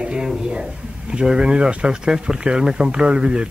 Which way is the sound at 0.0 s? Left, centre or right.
Centre.